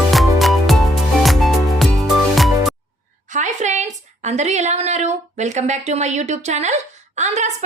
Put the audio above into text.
Hi friends, అందరూ ఎలా ఉన్నారు? Welcome back to my YouTube channel Andhra.